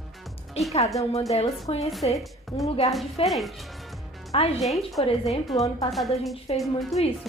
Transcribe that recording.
E cada uma delas conhecer um lugar diferente. A gente, por exemplo, ano passado a gente fez muito isso.